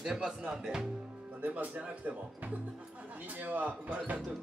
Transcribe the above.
年末なんで、年末じゃなくても人間は生まれた時。